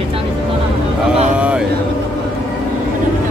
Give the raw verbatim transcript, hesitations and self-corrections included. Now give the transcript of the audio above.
Oh iya.